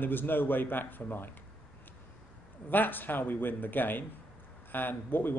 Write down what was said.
There was no way back for Mike. That's how we win the game, and what we